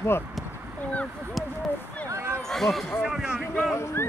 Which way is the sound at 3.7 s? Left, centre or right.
Left.